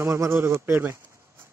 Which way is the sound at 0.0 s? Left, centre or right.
Right.